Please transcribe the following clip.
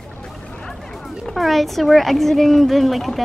Alright, so we're exiting the